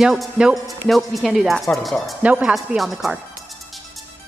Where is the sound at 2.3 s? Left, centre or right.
Centre.